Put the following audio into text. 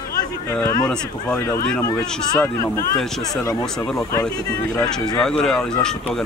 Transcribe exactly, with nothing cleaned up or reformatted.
E, moram se pohvaliti da u Dinamu već i sad imamo pet, šest, sedam, osam vrlo kvalitetnih igrača iz Zagorja, ali zašto toga